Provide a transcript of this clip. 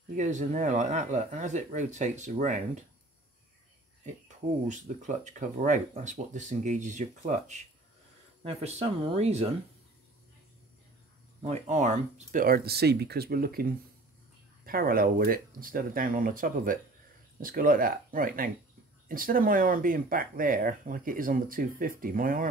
He goes in there like that, look, and as it rotates around, it pulls the clutch cover out. That's what disengages your clutch. Now, for some reason, my arm, it's a bit hard to see because we're looking parallel with it instead of down on the top of it. Let's go like that. Right, now, instead of my arm being back there like it is on the 250, my arm